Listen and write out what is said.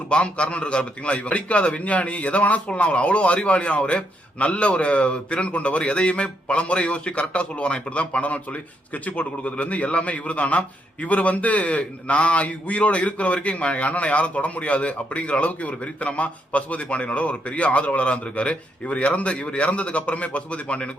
Bomb Karnan இருக்காரு பாத்தீங்களா, இவர் படிக்காத விஞ்ஞானி, எதை வேணா சொல்லலாம். அவர் அவ்வளவு அறிவாளியா, அவரு நல்ல ஒரு திறன் கொண்டவர், எதையுமே பல முறை யோசிச்சு கரெக்டா சொல்லுவாராம், இப்படிதான் பண்ணணும்னு சொல்லி ஸ்கெட்ச் போட்டு கொடுக்கறதுல இருந்து எல்லாமே இவர் தானா. இவர் வந்து நான் உயிரோட இருக்கிற வரைக்கும் எங்க அண்ணனை யாரும் தொட முடியாது அப்படிங்கிற அளவுக்கு இவர் வெறித்தனமா பசுபதி பாண்டியனோட ஒரு பெரிய ஆதரவாளராக இருந்திருக்காரு. இவர் இறந்ததுக்கு அப்புறமே பசுபதி பாண்டியனுக்கு